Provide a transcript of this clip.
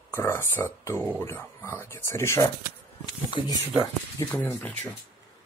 Красотуля. Молодец. Ариша, ну-ка иди сюда. Иди ко мне на плечо.